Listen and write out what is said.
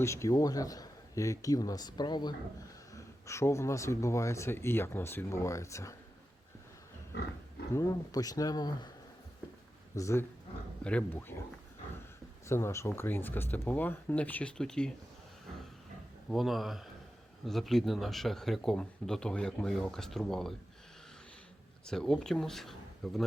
Невеличкий огляд, які в нас справи, що в нас відбувається і як в нас відбувається. Ну, почнемо з рябухи. Це наша українська степова не в чистоті. Вона запліднена ще хряком до того, як ми його кастрували. Це Оптимус. В